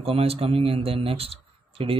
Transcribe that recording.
Comma is coming, and then next three.